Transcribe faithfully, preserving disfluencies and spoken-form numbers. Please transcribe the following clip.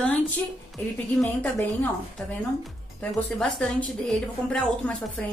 Ele pigmenta bem, ó, tá vendo? Então eu gostei bastante dele, vou comprar outro mais pra frente.